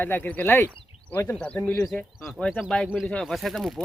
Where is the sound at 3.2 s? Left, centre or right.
Centre.